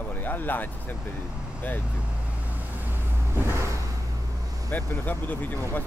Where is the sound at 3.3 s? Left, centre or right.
Right.